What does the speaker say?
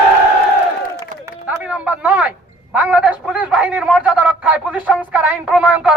দাবি নম্বর 9, বাংলাদেশ পুলিশ বাহিনীর মর্যাদা রক্ষায় পুলিশ সংস্কার আইন প্রণয়ন করা।